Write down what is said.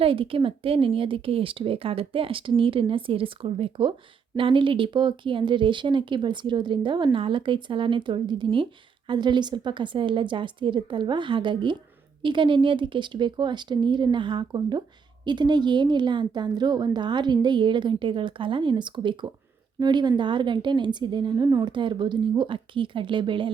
ಇದಕ್ಕೆ ಮತ್ತೆ ನೆನೆಯೋದಕ್ಕೆ ಎಷ್ಟು ಬೇಕಾಗುತ್ತೆ ಅಷ್ಟು ನೀರನ್ನು ಸೇರಿಸ್ಕೊಳ್ಬೇಕು. ನಾನಿಲ್ಲಿ ಡಿಪೋ ಅಕ್ಕಿ ಅಂದರೆ ರೇಷನ್ ಅಕ್ಕಿ ಬಳಸಿರೋದ್ರಿಂದ ಒಂದು 4-5 ಸಲನೇ ತೊಳೆದಿದ್ದೀನಿ. ಅದರಲ್ಲಿ ಸ್ವಲ್ಪ ಕಸ ಎಲ್ಲ ಜಾಸ್ತಿ ಇರುತ್ತಲ್ವ, ಹಾಗಾಗಿ ಈಗ ನೆನೆಯೋದಕ್ಕೆ ಎಷ್ಟು ಬೇಕೋ ಅಷ್ಟು ನೀರನ್ನು ಹಾಕ್ಕೊಂಡು ಇದನ್ನು ಏನಿಲ್ಲ ಅಂತ ಅಂದರೂ ಒಂದು 6ರಿಂದ 7 ಗಂಟೆಗಳ ಕಾಲ ನೆನೆಸ್ಕೋಬೇಕು. ನೋಡಿ, ಒಂದು 6 ಗಂಟೆ ನೆನೆಸಿದ್ದೆ ನಾನು. ನೋಡ್ತಾ ಇರ್ಬೋದು ನೀವು ಅಕ್ಕಿ ಕಡಲೆಬೇಳೆ.